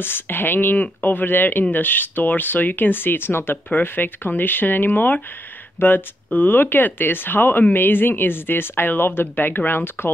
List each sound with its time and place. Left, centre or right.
0.0 s speech: left